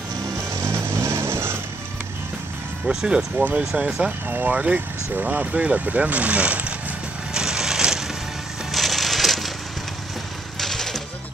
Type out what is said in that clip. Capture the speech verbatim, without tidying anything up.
Voici le trois mille cinq cents. On va aller se remplir la benne.